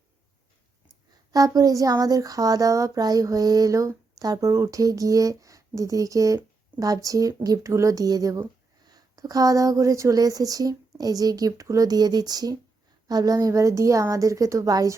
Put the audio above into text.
তারপর এই যে আমাদের খাওয়া দাওয়া প্রায় হয়ে এলো। তারপর উঠে গিয়ে দিদিকে ভাবছি গিফটগুলো দিয়ে দেবো। তো খাওয়া দাওয়া করে চলে এসেছি, এই যে গিফটগুলো দিয়ে দিচ্ছি। ভাবলাম এবারে দিয়ে আমাদেরকে তো বাড়ি।